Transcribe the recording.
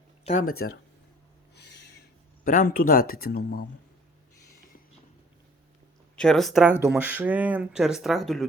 Та, бацяр. Прям туди ти тянув маму. Через страх до машин, через страх до людей.